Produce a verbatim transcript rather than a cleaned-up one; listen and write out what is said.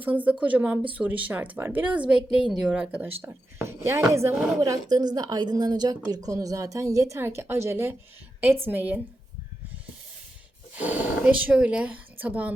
Kafanızda kocaman bir soru işareti var. Biraz bekleyin diyor arkadaşlar. Yani zamana bıraktığınızda aydınlanacak bir konu zaten. Yeter ki acele etmeyin. Ve şöyle tabağın.